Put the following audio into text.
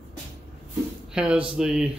Has the